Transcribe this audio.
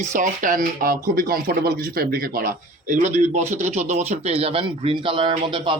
Soft and খুবই comfortable কিছু ফেব্রিকে করা। এগুলো 2 বছর থেকে 14 বছর পেয়ে যাবেন। গ্রিন কালারের মধ্যে পাবেন।